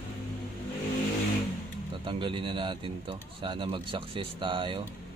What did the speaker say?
Tatanggalin na natin to. Sana mag-success tayo.